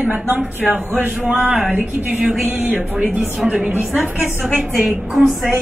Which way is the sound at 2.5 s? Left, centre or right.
Right.